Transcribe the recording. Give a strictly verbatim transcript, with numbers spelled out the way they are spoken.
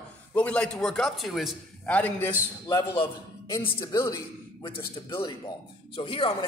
What we'd like to work up to is adding this level of instability with the stability ball. So here I'm gonna